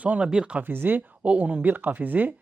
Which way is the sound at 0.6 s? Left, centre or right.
Right.